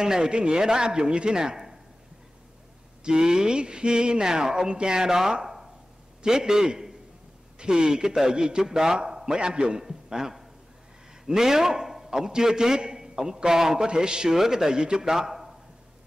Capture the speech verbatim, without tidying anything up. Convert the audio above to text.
Này cái nghĩa đó áp dụng như thế nào? Chỉ khi nào ông cha đó chết đi thì cái tờ di chúc đó mới áp dụng, phải không? Nếu ông chưa chết, ông còn có thể sửa cái tờ di chúc đó.